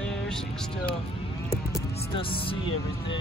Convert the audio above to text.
There, so you can still see everything.